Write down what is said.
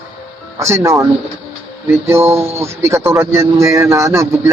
Kasi noon, medyo hindi katulad niyan ngayon na ano, bigla.